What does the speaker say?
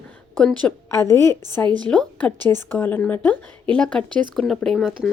కొంచెం అదే సైజులో కట్ చేసుకోవాలన్నమాట. ఇలా కట్ చేసుకున్నప్పుడు ఏమవుతుంది?